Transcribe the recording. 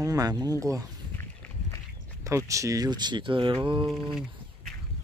Mà mong qua thâu chỉ yêu chỉ cơ.